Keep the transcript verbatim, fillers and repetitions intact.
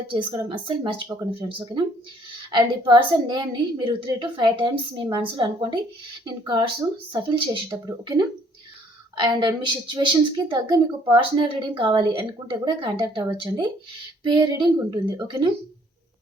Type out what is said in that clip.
చేసుకోవడం అస్సలు మర్చిపోకండి ఫ్రెండ్స్, ఓకేనా? అండ్ ఈ పర్సన్ నేమ్ని మీరు three to five times మీ మనసులో అనుకోండి నేను కార్డ్స్ షఫుల్ చేసేటప్పుడు, ఓకేనా? అండ్ మీ సిచ్యువేషన్స్కి తగ్గ మీకు పర్సనల్ రీడింగ్ కావాలి అనుకుంటే కూడా కాంటాక్ట్ అవ్వచ్చండి. పే రీడింగ్ ఉంటుంది, ఓకేనా?